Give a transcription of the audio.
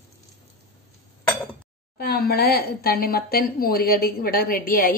അപ്പം നമ്മളെ തണ്ണിമത്തൻ മോരുകറി ഇവിടെ റെഡിയായി.